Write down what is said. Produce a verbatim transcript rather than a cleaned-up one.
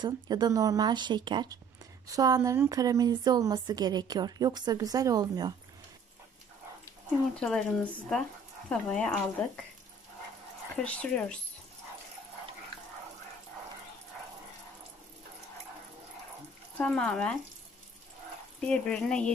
Ya da normal şeker. Soğanların karamelize olması gerekiyor. Yoksa güzel olmuyor. Yumurtalarımızı da tavaya aldık. Karıştırıyoruz. Tamamen birbirine.